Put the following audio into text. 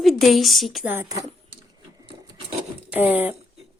Bir değişik zaten.